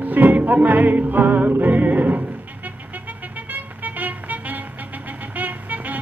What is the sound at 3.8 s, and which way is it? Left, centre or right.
Vehicle, right.